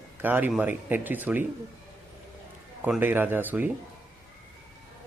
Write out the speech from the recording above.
காரிமறை நெற்றி சுழி, கொண்டை ராஜா சுழி.